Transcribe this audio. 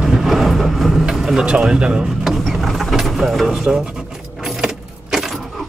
And the tyres don't help. That'll start.